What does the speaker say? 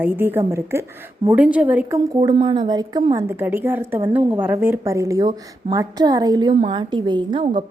ஐதீகம் இருக்குது. முடிஞ்ச வரைக்கும் கூடுமான வரைக்கும் அந்த கடிகாரத்தை வந்து உங்கள் வரவேற்பறையிலையோ மற்ற அறையிலையோ மாட்டி வைங்க. உங்கள்